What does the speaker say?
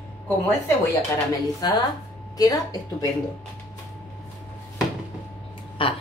Como es cebolla caramelizada, queda estupendo.